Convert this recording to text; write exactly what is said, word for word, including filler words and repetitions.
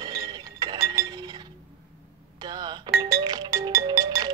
Guy. Duh.